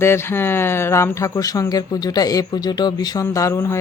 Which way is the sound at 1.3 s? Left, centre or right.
Left.